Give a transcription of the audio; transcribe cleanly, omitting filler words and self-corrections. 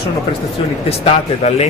Sono prestazioni testate dall'ente.